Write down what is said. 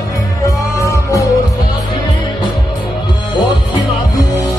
Amor.